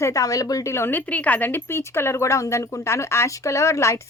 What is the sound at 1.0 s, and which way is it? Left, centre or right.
Speech, left.